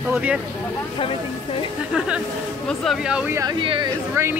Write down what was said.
Olivia, have anything to say? What's up, y'all? We out here. It's rainy.